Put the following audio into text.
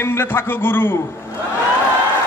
থাকো গুরু।